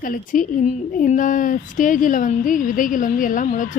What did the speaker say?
கழித்து இந்த ஸ்டேஜில் வந்து விதைகள் வந்து எல்லாம் முளைச்சி.